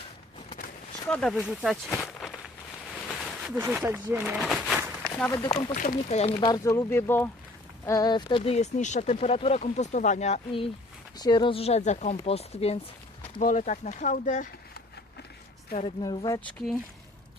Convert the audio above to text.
Szkoda wyrzucać ziemię. Nawet do kompostownika ja nie bardzo lubię, bo wtedy jest niższa temperatura kompostowania i się rozrzedza kompost, więc wolę tak na hałdę. Stare gnojóweczki.